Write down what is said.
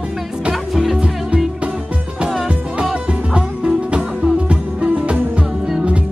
Skáče celý klub. Hop, hop, hop, hop, hop, celý.